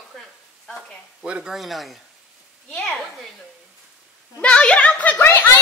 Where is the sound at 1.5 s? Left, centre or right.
Centre.